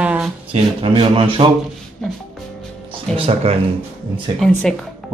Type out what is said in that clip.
Sí, nuestro amigo Hernán Show lo saca en seco. En seco.